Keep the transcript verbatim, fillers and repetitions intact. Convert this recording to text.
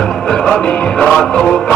हमी रातों।